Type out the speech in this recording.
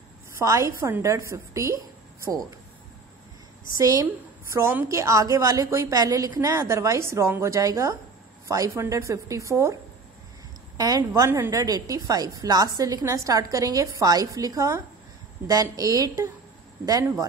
554। Same from के आगे वाले को ही पहले लिखना है, अदरवाइज रॉन्ग हो जाएगा। 554 एंड 185। लास्ट से लिखना स्टार्ट करेंगे, 5 लिखा, then 8, then 1।